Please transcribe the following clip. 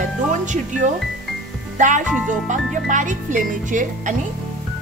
2 शिटयो दाळ शिजोवपाक जे बारीक फ्लेमीचेर आनी।